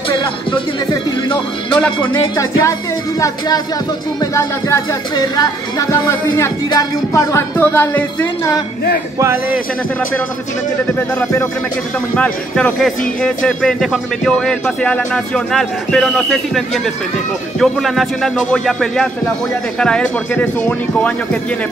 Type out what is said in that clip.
Perra, no tienes estilo y no la conectas. Ya te di las gracias o tú me das las gracias, perra. Nada más vine a tirarle un paro a toda la escena. ¿Cuál es en este rapero? No sé si lo entiendes de verdad, rapero, créeme que eso está muy mal. Claro que sí, ese pendejo a mí me dio el pase a la nacional, pero no sé si lo entiendes, pendejo. Yo por la nacional no voy a pelear, se la voy a dejar a él porque eres su único año que tiene.